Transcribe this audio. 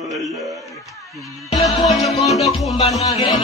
Kuoto kodo kumbana.